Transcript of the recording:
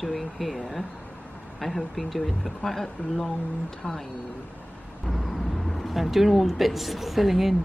Doing here, I have been doing it for quite a long time. I'm doing all the bits, filling in.